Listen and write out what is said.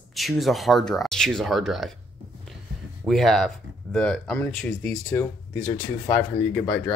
Choose a hard drive. Choose a hard drive. We have I'm going to choose these two. These are two 500 gigabyte drives.